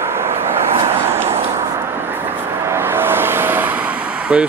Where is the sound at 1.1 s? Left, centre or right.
Right.